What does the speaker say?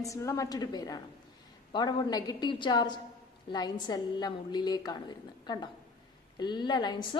മറ്റൊരു പേരാണ്. What about negative charge? Lines എല്ലാം ഉള്ളിലേക്കാണ് വരുന്നത്. കണ്ടോ, എല്ലാ ലൈൻസും.